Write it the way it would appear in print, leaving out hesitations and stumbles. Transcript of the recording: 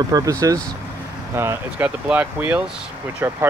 Purposes. It's got the black wheels, which are part